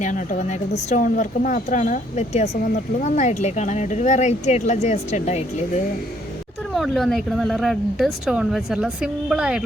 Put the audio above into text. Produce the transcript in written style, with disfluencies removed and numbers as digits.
ഞാൻ കേട്ടോ വന്നേക്കുന്നത്. സ്റ്റോൺ വർക്ക് മാത്രമാണ് വ്യത്യാസം വന്നിട്ടുള്ളൂ. നന്നായിട്ടില്ലേ കാണാനായിട്ട്? ഒരു വെറൈറ്റി ആയിട്ടുള്ള ജെ സ്റ്റഡ് ആയിട്ടില്ലേ ഇത്. അടുത്തൊരു മോഡൽ വന്നേക്കുന്നത് നല്ല റെഡ് സ്റ്റോൺ വെച്ചിട്ടുള്ള സിമ്പിൾ ആയിട്ടുള്ള.